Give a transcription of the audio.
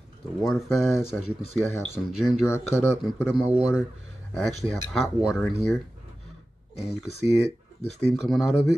The water fast, as you can see, I have some ginger I cut up and put in my water. I actually have hot water in here, and you can see it, the steam coming out of it.